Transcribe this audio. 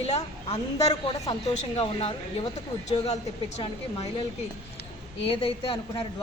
ఇలా అందరూ కూడా సంతోషంగా ఉన్నారు. యువతకు ఉద్యోగాలు తెప్పించడానికి, మహిళలకి ఏదైతే అనుకున్నారో.